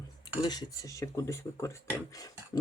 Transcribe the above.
Лишиться ще кудись використаємо.